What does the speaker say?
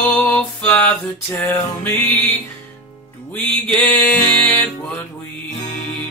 Oh, Father, tell me, do we get what we